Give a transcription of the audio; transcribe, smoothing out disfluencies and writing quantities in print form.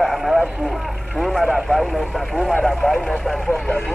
Amayashi, Kuma da pai mesa, kuma da pai mesa.